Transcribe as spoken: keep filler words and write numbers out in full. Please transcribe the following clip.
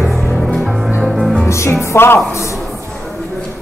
The sheep farts.